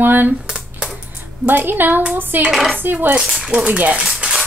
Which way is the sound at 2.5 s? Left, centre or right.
Centre.